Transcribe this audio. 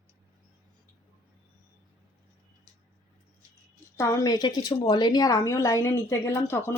তা আমার মেয়েকে কিছু বলেনি, আর আমিও লাইনে নিতে গেলাম তখন।